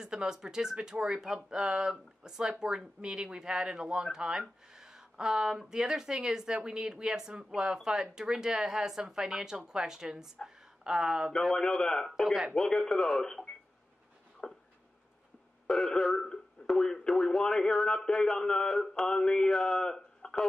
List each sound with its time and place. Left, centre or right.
0.0 s speech: centre
11.4 s speech: centre
14.4 s a sound: centre
15.6 s speech: centre